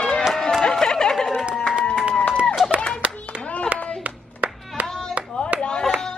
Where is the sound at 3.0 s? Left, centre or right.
Right.